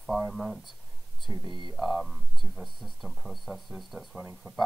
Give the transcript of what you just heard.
Environment to the system processes that's running for.